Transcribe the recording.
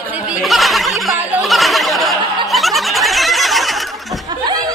Ni Vicky, follow.